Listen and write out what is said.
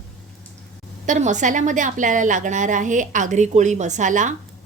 तर मसाल्यामध्ये आपल्याला लागणार आहे आगरी कोळी मसाला.